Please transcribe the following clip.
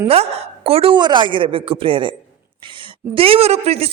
ಕೊಡುವವರಾಗಿರಬೇಕು ಪ್ರಿಯರೇ. ದೇವರು ಪ್ರೀತಿಸುವ.